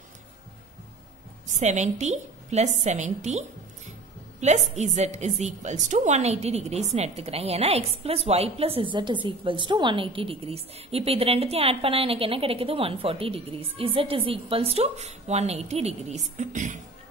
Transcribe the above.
70 plus 70 plus z is equals to 180 degrees னு எடுத்துக்கிறேன். ஏன்னா x plus y plus z is equals to 180 degrees. இப்போ இது ரெண்டுத்தையும் ஆட் பண்ணா எனக்கு என்ன கிடைக்குது? 140 degrees. Z is equals to 180 degrees.